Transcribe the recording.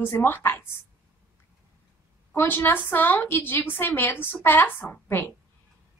Imortais. Continuação e digo sem medo, superação. Bem,